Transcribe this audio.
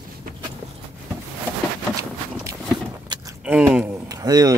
Hell.